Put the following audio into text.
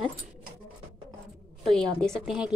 तो ये आप देख सकते हैं कि।